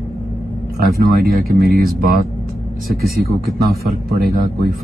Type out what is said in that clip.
I have no idea कि मेरी इस बात से किसी को कितना फ़र्क पड़ेगा, कोई।